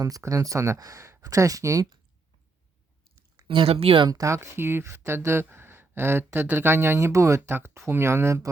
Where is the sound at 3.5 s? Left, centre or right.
Right.